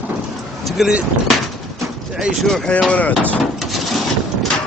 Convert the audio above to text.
تقول يعيشون حيوانات.